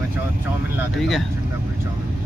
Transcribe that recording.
Chowmein ला। ठीक है।